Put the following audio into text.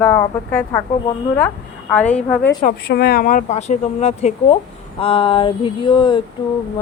অপেক্ষায় থাকো বন্ধুরা। আর এইভাবে সবসময় আমার পাশে তোমরা থেকো। আর ভিডিও একটু।